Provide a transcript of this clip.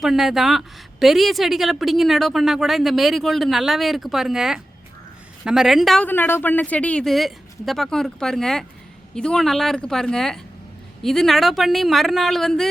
பண்ணதான். பெரிய செடிகளை பிடுங்கி நடவு பண்ணால் கூட இந்த மேரிகோல்டு நல்லாவே இருக்குது பாருங்கள். நம்ம ரெண்டாவது நடவு பண்ண செடி இது. இந்த பக்கம் இருக்குது பாருங்கள். இதுவும் நல்லா இருக்குது பாருங்கள். இது நடவு பண்ணி மறுநாள் வந்து